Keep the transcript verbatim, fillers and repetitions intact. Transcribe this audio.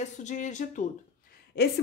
de, de tudo. Esse